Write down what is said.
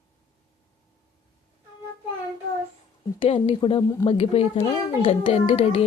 అంటే అన్నీ కూడా మగ్గిపోయాయి కదా, ఇంకంతే అండి, రెడీ.